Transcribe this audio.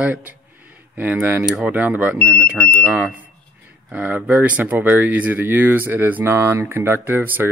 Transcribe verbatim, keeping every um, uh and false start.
Light, and then you hold down the button and it turns it off. Uh, very simple, very easy to use. It is non-conductive, so